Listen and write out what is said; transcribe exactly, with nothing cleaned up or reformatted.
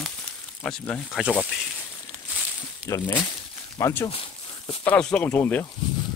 맞습니다. 가시오가피 열매 많죠? 따가서 수확하면 좋은데요.